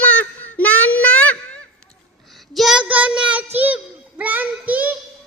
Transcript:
जगण्याची भ्रांती.